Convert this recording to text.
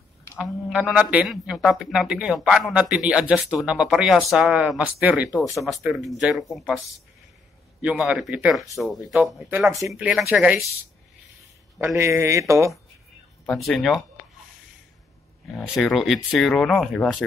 Ang ano natin, yung topic natin ngayon, paano natin i-adjust to na mapareha sa master ito, sa master gyro compass, yung mga repeater. So ito lang, simple lang siya guys. Bali ito, pansin nyo, 080, no, di ba?